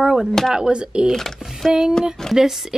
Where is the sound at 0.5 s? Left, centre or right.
Right.